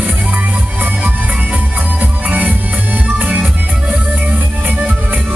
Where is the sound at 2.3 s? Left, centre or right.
Right.